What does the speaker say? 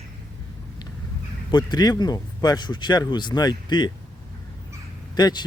Потрібно в першу чергу знайти те чи